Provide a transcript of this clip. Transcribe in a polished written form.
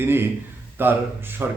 তিনি তার সরকার।